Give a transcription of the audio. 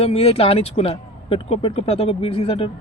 మీద ఇట్లా ఆనించుకున్నా, పెట్టుకో పెట్టుకో ప్రతి ఒక్క బీడీసీ అంటే.